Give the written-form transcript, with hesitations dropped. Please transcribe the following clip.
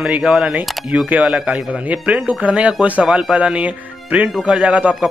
America वाला नहीं, UK वाला काफ़ी पसंद है। ये प्रिंट उखड़ने का कोई सवाल पैदा नहीं है, प्रिंट उखड़ जाएगा तो आपका।